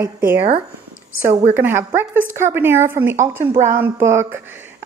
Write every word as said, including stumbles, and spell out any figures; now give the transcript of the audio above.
Right there. So we're gonna have breakfast carbonara from the Alton Brown book.